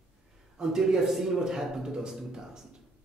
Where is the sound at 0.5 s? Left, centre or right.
Centre.